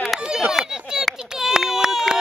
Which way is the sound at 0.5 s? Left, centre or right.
Centre.